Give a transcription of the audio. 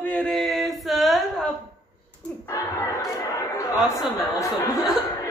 मेरे सर आप ऑसम है, ऑसम।